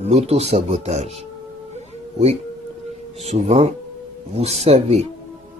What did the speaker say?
L'auto-sabotage. Oui, souvent, vous savez.